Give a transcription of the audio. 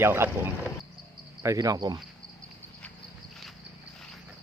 ยวครับผม ไปพี่น้องผม